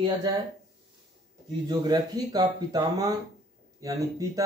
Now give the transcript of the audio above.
किया जाए कि ज्योग्राफी का पितामह यानी पिता।